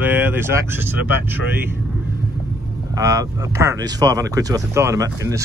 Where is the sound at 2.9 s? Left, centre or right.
Centre.